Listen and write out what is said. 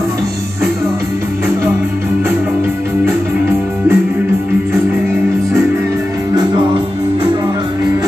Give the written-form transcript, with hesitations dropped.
Even if you're just dancing in the dark.